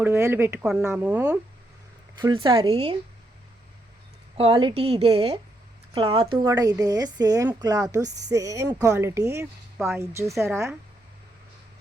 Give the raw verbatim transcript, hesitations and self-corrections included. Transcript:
మూడు వేలు పెట్టి కొన్నాము. Full sorry quality ఇదే, క్లాత్ కూడా ఇదే, same cloth same quality. బా, ఇది చూసారా?